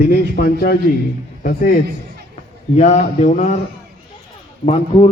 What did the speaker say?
दिनेश पांचाळजी, तसेच या देवनार मानखुर्द.